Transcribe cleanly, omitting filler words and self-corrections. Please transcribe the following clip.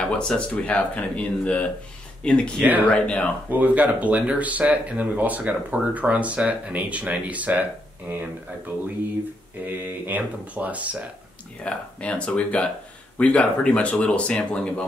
What sets do we have kind of in the queue right now? Well, we've got a blender set, and then we've also got a Portatron set, an H90 set, and I believe a Anthem Plus set. Yeah, man. So we've got pretty much a little sampling of